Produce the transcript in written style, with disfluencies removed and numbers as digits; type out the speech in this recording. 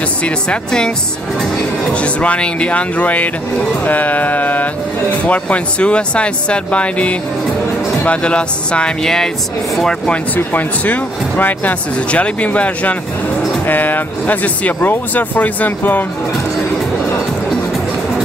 Just see the settings. She's running the Android 4.2, as I said by the last time. Yeah, it's 4.2.2 right now, so it's a Jelly Bean version. As you see, a browser, for example.